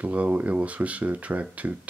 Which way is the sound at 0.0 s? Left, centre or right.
Right.